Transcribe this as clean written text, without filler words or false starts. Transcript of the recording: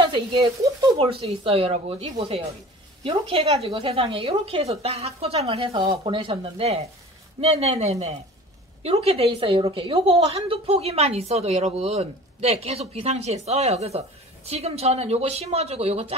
그래서 이게 꽃도 볼 수 있어요, 여러분. 이 보세요. 이렇게 해가지고 세상에 이렇게 해서 딱 포장을 해서 보내셨는데, 네네네네. 이렇게 돼 있어요. 이렇게. 요거 한두 포기만 있어도 여러분, 네, 계속 비상시에 써요. 그래서 지금 저는 요거 심어주고 요거.